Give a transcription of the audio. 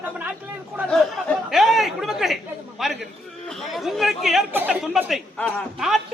நம்ம நாட்டிலே இருக்கக்கூடாது. ஏய் குடும்பங்களே, பாருங்கள், உங்களுக்கு ஏற்பட்ட துன்பத்தை நாட்டு.